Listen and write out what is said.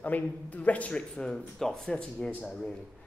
I mean, the rhetoric for, God, 30 years now, really,